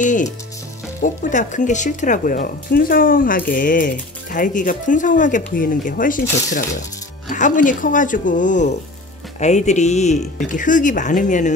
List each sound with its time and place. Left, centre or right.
0.0 s speech: left
7.2 s speech: left